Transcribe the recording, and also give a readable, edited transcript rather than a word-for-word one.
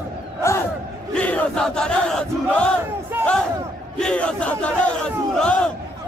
Io Santa Nerazzurro! Io Santa Nerazzurro!